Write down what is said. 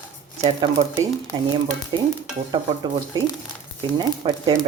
ചേട്ടൻ പൊട്ടി, അനിയൻ പൊട്ടി, കൂട്ടപ്പൊട്ട് പൊട്ടി, പിന്നെ ഒറ്റയും.